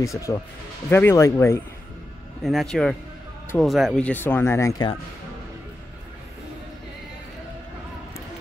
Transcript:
Recip saw. Very lightweight, and that's your tools that we just saw on that end cap.